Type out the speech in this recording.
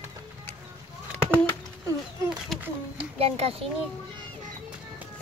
Jangan kasih ini.